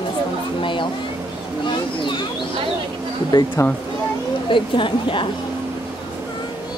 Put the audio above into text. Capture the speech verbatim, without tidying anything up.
This one's male. The big tongue. Big tongue, yeah.